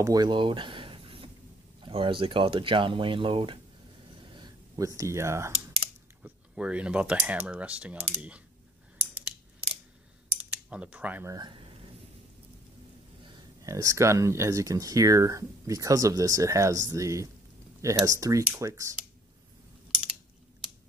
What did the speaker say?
Cowboy load, or as they call it, the John Wayne load, with the worrying about the hammer resting on the primer. And this gun, as you can hear, because of this, it has three clicks.